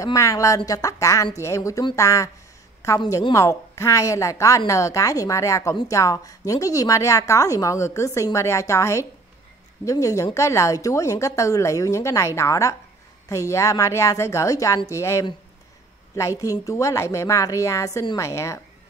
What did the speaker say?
Mang lên cho tất cả anh chị em của chúng ta. Không những một, hai hay là có n cái thì Maria cũng cho. Những cái gì Maria có thì mọi người cứ xin Maria cho hết. Giống như những cái lời Chúa, những cái tư liệu, những cái này nọ đó thì Maria sẽ gửi cho anh chị em. Lạy Thiên Chúa, lạy mẹ Maria, xin mẹ.